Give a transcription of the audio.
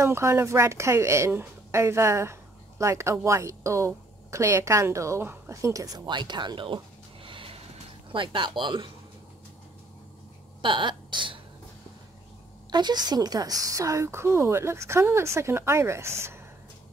Some kind of red coating over like a white or clear candle. I think it's a white candle, like that one. But I just think that's so cool. It kind of looks like an iris.